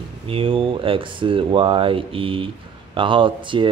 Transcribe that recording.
Mu x y 1，然后减。